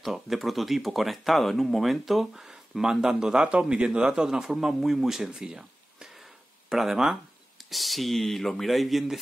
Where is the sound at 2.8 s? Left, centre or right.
Centre.